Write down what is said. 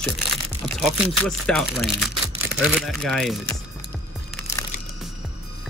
I'm talking to a Stoutland, whatever that guy is.